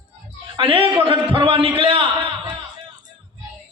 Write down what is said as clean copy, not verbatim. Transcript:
અનેક વખત ફરવા નીકળ્યા.